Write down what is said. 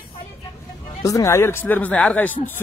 Біздің әйел кісілеріміздің әрқайсысын.